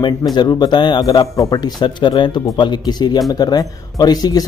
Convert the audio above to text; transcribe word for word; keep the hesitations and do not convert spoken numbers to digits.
Comment में ज़रूर बताएं अगर आप प्रॉपर्टी सर्च कर रहे हैं तो भोपाल के किस एरिया में कर रहे हैं। और इसी के।